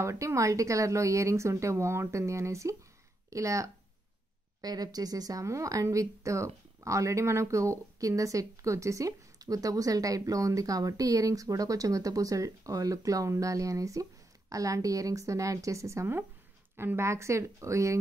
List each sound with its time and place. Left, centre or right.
0.0 s a woman's voice: right
4.6 s a woman's voice: right